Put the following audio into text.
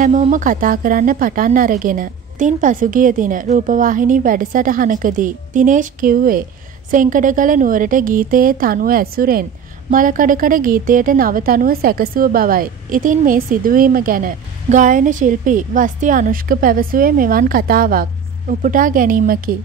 හැමෝම කතා කරන්න පටන් අරගෙන. ඉතින් පසුගිය දින රූපවාහිනී වැඩසටහනකදී දිනේෂ් කිව්වේ සෙන්කඩගල නුවරට ගීතයේ තනුව ඇසුරෙන් මලකඩකඩ ගීතයට නව තනුව සැකසුව බවයි. ඉතින් මේ සිදුවීම ගැන ගායන ශිල්පී වස්ති අනුෂ්ක පැවසුවේ මෙවන් කතාවක්. උපුටා ගැනීමකි.